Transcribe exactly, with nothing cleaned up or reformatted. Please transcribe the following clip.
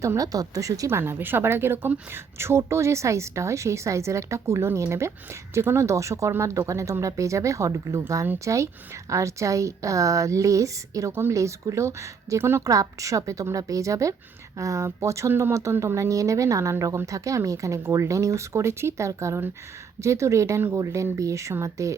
তোমরা তত্ত্বসূচি বানাবে। সবার আগে এরকম ছোট যে সাইজটা হয় সেই সাইজের একটা কুলো নিয়ে নেবে। যে কোনো দশকর্মার দোকানে তোমরা পেয়ে যাবে। হট গ্লু গান চাই, আর চাই লেস। এরকম লেসগুলো যে কোনো ক্রাফট শপে তোমরা পেয়ে যাবে। পছন্দ মতন তোমরা নিয়ে নেবে, নানান রকম থাকে। আমি এখানে গোল্ডেন ইউজ করেছি, তার কারণ যেহেতু red and golden বিয়ের সময়তে।